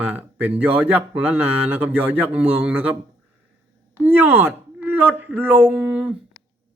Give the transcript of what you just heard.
เป๋นยอยักษ์ล้านนานะครับ ยอยักษ์เมืองนะครับ ยอดลดลง